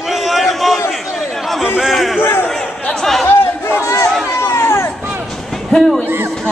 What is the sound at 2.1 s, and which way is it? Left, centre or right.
Crowd, left.